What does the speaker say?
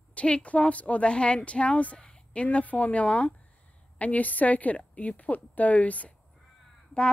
Tea cloths or the hand towels in the formula, and you soak it. You put those bath.